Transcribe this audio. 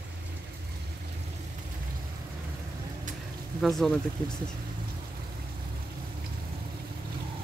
Вазоны такие, кстати.